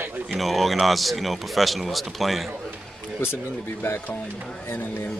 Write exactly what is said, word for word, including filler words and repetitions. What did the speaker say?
you know, organized, you know, professionals to play in. What's it mean to be back home and in the N